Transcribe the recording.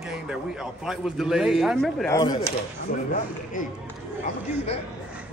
Game that our flight was delayed. I remember that. All that stuff. So hey, I'm gonna give you that.